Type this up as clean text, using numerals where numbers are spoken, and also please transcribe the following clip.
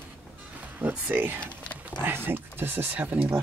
Let's see. I think, does this have any left?